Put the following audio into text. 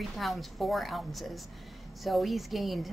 pounds, 4 ounces. So he's gained